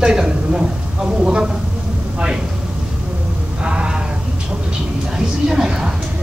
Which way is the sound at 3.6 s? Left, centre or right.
Centre.